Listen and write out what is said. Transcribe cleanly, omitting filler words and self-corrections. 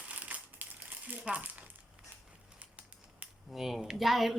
นี่ค่ะ นี่ ยาย